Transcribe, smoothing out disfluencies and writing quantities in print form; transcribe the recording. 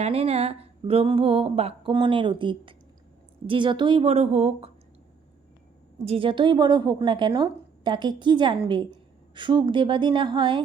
জানে না ব্রহ্ম বাক্যমনের অতীত। যে যতই বড় হোক না কেন তাকে কি জানবে? শুকদেবাদি না হয়।